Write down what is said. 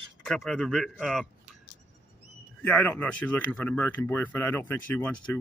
A couple other, yeah, I don't know if she's looking for an American boyfriend. I don't think she wants to.